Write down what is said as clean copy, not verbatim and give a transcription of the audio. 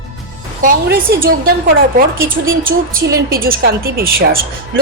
কংগ্রেসে যোগদান করার পর কিছুদিন চুপ ছিলেন পীযূষ কান্তি বিশ্বাস।